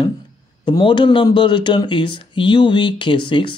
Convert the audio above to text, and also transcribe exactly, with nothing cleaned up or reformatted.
The model number written is U V K six.